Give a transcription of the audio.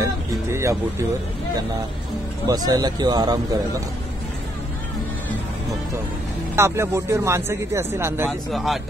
इथे या बोटीवर त्यांना बसायला किंवा आराम करायला बघतो आपण. आपल्या बोटीवर माणसं किती असतील अंदाजे? माणसं 8.